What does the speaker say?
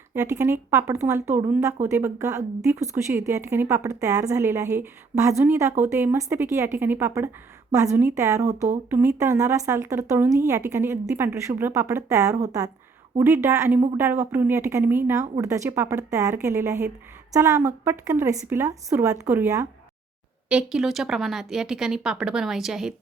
या ठिकाणी एक पापड तुम्हाला तोडून दाखवते. बघा, अगदी खुसखुशीत या ठिकाणी पापड तयार झालेला आहे. भाजूनही दाखवते. मस्तपैकी या ठिकाणी पापड भाजूनही तयार होतो. तुम्ही तळणार असाल तर तळूनही या ठिकाणी अगदी पांढरे शुभ्र पापड तयार होतात. उडीद डाळ आणि मूग डाळ वापरून या ठिकाणी मी ना उडदाचे पापड तयार केलेले आहेत. चला मग पटकन रेसिपीला सुरुवात करूया. 1 किलोच्या प्रमाणात या ठिकाणी पापड बनवायचे आहेत.